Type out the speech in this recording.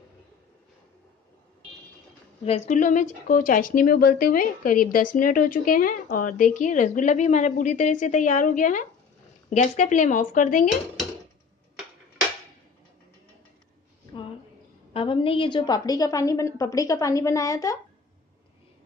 रसगुल्लों में को चाशनी में उबलते हुए करीब 10 मिनट हो चुके हैं और देखिए रसगुल्ला भी हमारा पूरी तरह से तैयार हो गया है। गैस का फ्लेम ऑफ कर देंगे। और अब हमने ये जो पपड़ी का पानी बनाया था।